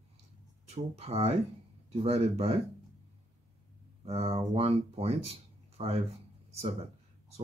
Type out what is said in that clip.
2 pi divided by 1.57. So